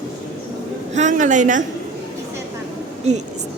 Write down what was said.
ห้างอะไรนะ อิ